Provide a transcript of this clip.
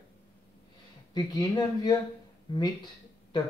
Beginnen wir mit der